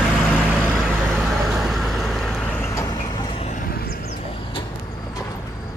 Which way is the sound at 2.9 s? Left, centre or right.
Left.